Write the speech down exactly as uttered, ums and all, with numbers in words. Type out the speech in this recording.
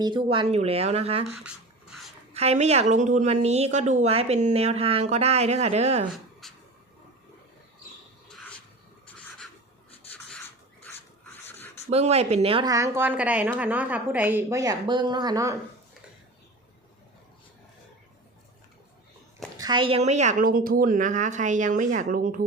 มีทุกวันอยู่แล้วนะคะ ใครไม่อยากลงทุนวันนี้ก็ดูไว้เป็นแนวทางก็ได้เด้อค่ะเด้อ เบิ้งไว้เป็นแนวทางก่อนก็ได้เนาะค่ะเนาะถ้าผู้ใดบ่อยากเบิ้งเนาะค่ะเนาะ ใครยังไม่อยากลงทุนนะคะ ใครยังไม่อยากลงทุน